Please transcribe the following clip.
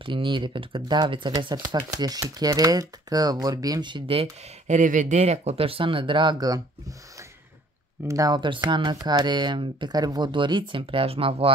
împlinire, pentru că da, veți avea satisfacție și cred că vorbim și de revederea cu o persoană dragă. Da, o persoană pe care vă doriți în preajma voastră.